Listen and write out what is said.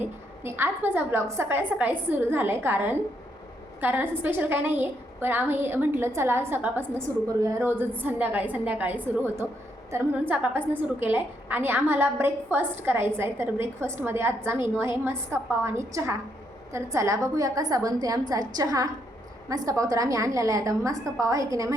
आणि आज माझा ब्लॉग सकाळी सकाळी सुरू झाला आहे, कारण कारण असं स्पेशल काय नाही आहे, पण आम्ही म्हटलं चला सकाळपासून सुरू करूया. रोजच संध्याकाळी संध्याकाळी सुरू होतो, तर म्हणून सकाळपासून सुरू केलं आहे. आणि आम्हाला ब्रेकफास्ट करायचा आहे, तर ब्रेकफास्टमध्ये आजचा मेनू आहे मस्का पाव आणि चहा. तर चला बघूया कसा बनतोय आमचा चहा. मस्का पाव तर आम्ही आणलेला आहे, आता मस्का पाव आहे की नाही.